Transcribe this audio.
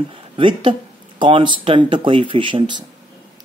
With constant coefficients.